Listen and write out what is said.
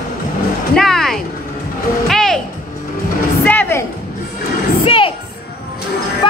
9, 8, 7, 6,